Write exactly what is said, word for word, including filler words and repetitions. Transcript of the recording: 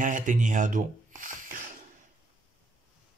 يعطيني هادو.